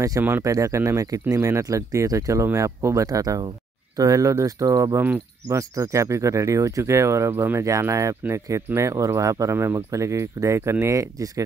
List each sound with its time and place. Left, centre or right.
0.4 s speech: right